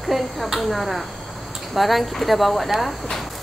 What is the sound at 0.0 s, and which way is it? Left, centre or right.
Speech, centre.